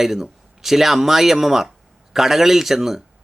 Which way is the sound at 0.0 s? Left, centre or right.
Centre.